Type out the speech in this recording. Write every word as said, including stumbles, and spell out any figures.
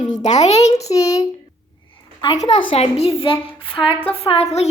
T V'den renkli. Arkadaşlar, bize farklı farklı.